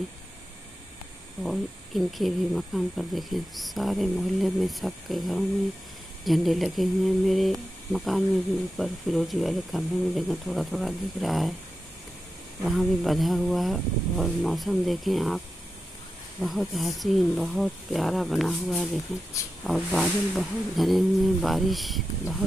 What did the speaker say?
और इनके भी मकान पर देखें, सारे मोहल्ले में सबके घरों में झंडे लगे हुए हैं। मेरे मकान में भी ऊपर फिरोजी वाले खंभे में देखें थोड़ा थोड़ा दिख रहा है, वहाँ भी बंधा हुआ है। और मौसम देखें आप, बहुत हसीन, बहुत प्यारा बना हुआ है देखें। और बादल बहुत घने हुए हैं, बारिश बहुत।